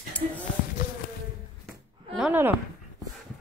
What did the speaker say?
No, no, no.